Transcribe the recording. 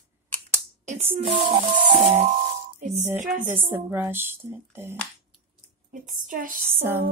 It's the full set. It's There's the brush right there. It's stressful. Some.